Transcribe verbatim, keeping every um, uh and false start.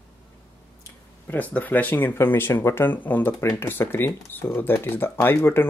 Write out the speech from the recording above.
Press the flashing information button on the printer screen. So that is the I button.